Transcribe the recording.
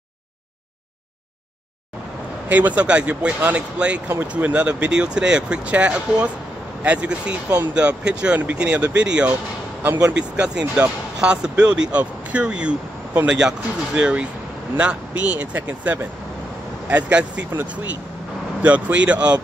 Hey, what's up guys? Your boy Onyx Blade coming with you another video today, a quick chat of course. As you can see from the picture in the beginning of the video, I'm going to be discussing the possibility of Kiryu from the Yakuza series not being in Tekken 7. As you guys can see from the tweet, the creator of